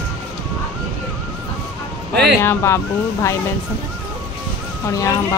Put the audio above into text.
और यहाँ बाबू भाई बहन सब, और यहाँ।